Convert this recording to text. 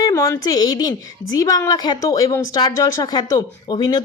মঞ্চে এই দিন জি বাংলা খ্যাত এবং স্টার জলসা খ্যাত অভিনেতা।